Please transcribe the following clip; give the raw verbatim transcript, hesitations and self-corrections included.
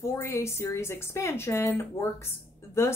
Fourier series expansion works the